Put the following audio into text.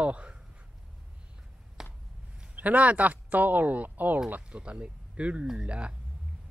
Se näin tahtoo olla tuota, niin kyllä.